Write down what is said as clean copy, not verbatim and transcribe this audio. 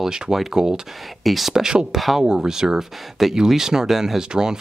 Polished white gold, a special power reserve that Ulysse Nardin has drawn.